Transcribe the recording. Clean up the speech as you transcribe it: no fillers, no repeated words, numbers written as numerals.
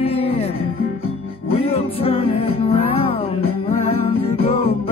Wheel turning round and round you go.